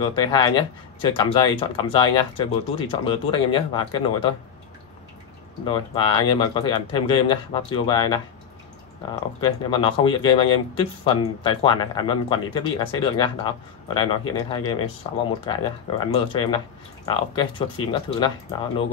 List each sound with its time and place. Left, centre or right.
0.0 s speech: centre
5.7 s speech: centre
16.1 s speech: centre